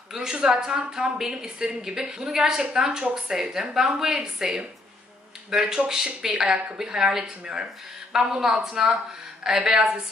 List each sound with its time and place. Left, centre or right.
0.1 s a woman's voice: centre